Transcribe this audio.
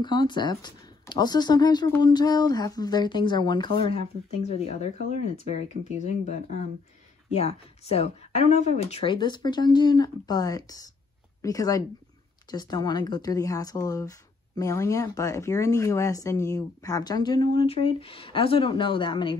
Concept. Also, sometimes for Golden Child, half of their things are one color and half of the things are the other color, and it's very confusing, but yeah. So I don't know if I would trade this for Jangjun, but because I just don't want to go through the hassle of mailing it. But if you're in the US and you have Jangjun and want to trade, I also don't know that many.